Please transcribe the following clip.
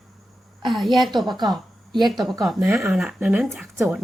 แยกตัวประกอบ แยกตัวประกอบนะเอาละดังนั้นจากโจทย์